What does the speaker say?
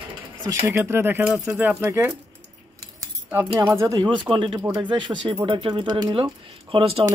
তো সেক্ষেত্রে দেখা যাচ্ছে যে আপনি আমার যেহেতু huge quantity product যায়, সো সেই প্রোডাক্টের ভিতরে নিলেও খরচটা অনেক।